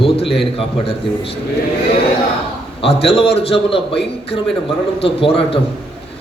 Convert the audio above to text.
దూతలే ఆయన కాపాడారు. దేవుని స్తోత్రం. ఆ తెల్లవారుజామున భయంకరమైన మరణంతో పోరాటం.